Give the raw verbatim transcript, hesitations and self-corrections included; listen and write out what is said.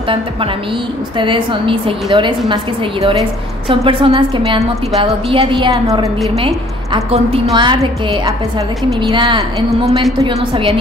Importante para mí. Ustedes son mis seguidores y más que seguidores, son personas que me han motivado día a día a no rendirme, a continuar, de que a pesar de que mi vida en un momento yo no sabía ni